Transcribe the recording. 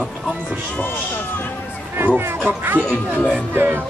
Anders was. Roodkapje en Klein Duimpje.